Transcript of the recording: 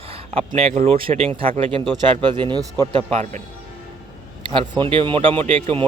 আপনি এক লোডশেডিং থাকলে কিন্তু 4-5 দিন ইউজ করতে পারবেন। আর ফোনটি মোটামুটি একটু।